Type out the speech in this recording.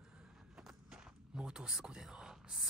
本栖湖での。